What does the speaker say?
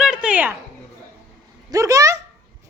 रडतं या दुर्गा.